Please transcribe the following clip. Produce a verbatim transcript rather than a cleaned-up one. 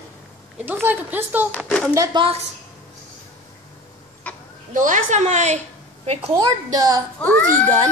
It looks like a pistol from that box. The last time I record the Uzi gun.